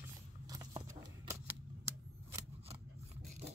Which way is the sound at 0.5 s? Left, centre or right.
Centre.